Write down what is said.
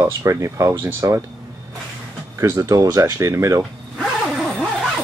Start spreading your poles inside, because the door's actually in the middle.